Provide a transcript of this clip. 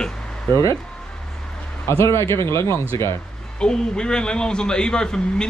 Real good? I thought about giving Linglongs a go. Oh, we ran Linglongs on the Evo for many